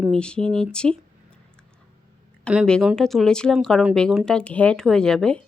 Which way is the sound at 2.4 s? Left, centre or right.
Centre.